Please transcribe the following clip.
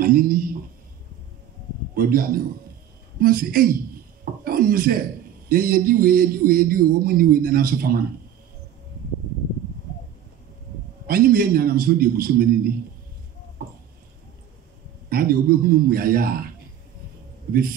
Ma ne ni w'aduane ho. Na wɔse, ei, na wonim sɛ yɛn yɛdi wei, yɛdi wei, yɛdi wei, wɔn nni wei, nanam so fama no. Ɔnyem yɛn nyinaa nam so de agu so ma ne ni. Na adeɛ wobɛhunu mmuaeɛ a.